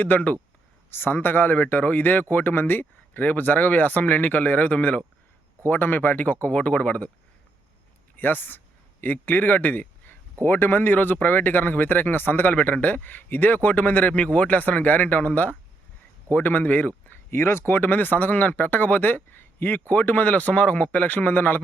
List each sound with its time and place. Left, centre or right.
0.0 s speech: left
0.9 s speech: left
5.6 s speech: left
8.1 s speech: left
17.3 s speech: left
17.7 s speech: left